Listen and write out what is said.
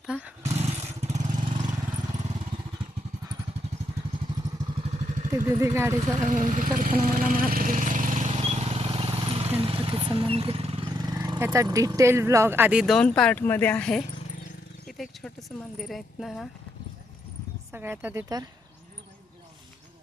आता ते दीदी गाडी हे करताना मला माहिती. गणपतीचं मंदिर, याचा डिटेल ब्लॉग आधी दोन पार्टमध्ये आहे. इथे एक छोटंसं मंदिर आहे इथनं ना सगळ्यात आधी तर.